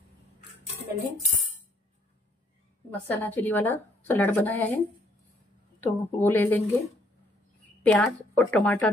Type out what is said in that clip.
मैंने मसाला चिली वाला सलाद बनाया है तो वो ले लेंगे। प्याज और टमाटर।